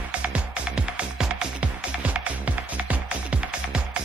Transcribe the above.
(no speech)